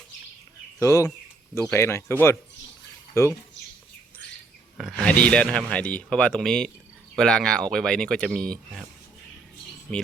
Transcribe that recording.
สูงดูแผลหน่อยสูงบน สูง หายดีแล้วนะครับ หายดี เพราะว่าตรงนี้เวลางาออกไวๆนี่ก็จะมีนะครับ มี